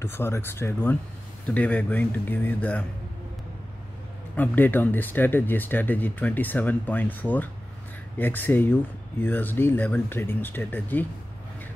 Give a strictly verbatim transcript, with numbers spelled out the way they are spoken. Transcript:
To Forex Trade One. Today we are going to give you the update on the strategy, strategy twenty-seven point four X A U U S D level trading strategy.